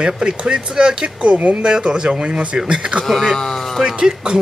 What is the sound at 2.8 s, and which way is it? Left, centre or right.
Speech, right.